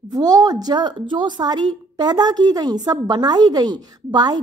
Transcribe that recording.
वो जो सारी पैदा की गई, सब बनाई गई, बाय।